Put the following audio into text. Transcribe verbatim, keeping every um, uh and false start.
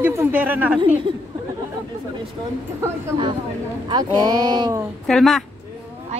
Yung pumbera namin. Okay. Oh. Selma.